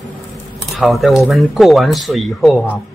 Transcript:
好的，我们过完水以后啊。